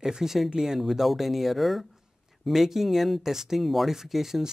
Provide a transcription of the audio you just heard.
efficiently and without any error, making and testing modifications